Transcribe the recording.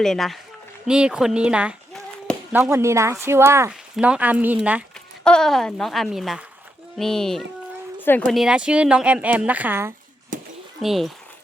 เลยนะ นี่คนนี้นะ น้องคนนี้นะ ชื่อว่าน้องอามินนะ เออเออน้องอามินนะ นี่ ส่วนคนนี้นะ ชื่อน้องแอมแอมนะคะ นี่